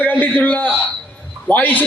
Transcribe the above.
കണ്ടിട്ടുള്ള, വായിച്ചു.